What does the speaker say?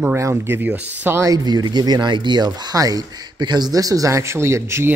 Around, give you a side view to give you an idea of height, because this is actually a